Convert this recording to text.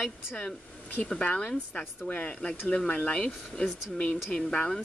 I like to keep a balance. That's the way I like to live my life, is to maintain balance.